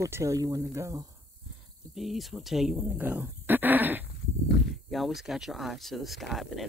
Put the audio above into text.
Will tell you when to go. The bees will tell you when to go. You always got your eyes to the sky, but